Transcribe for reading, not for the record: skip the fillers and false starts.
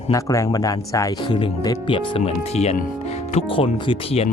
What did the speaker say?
นักแรงบันดาลใจคือหนึ่งได้เปรียบเสมือนเทียน ทุกคนคือเทียน